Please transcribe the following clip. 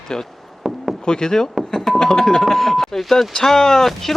같아요. 거기 계세요? 자, 일단 차.